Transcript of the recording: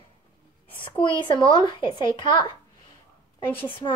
Squeezamol, it's a cat, and she smells.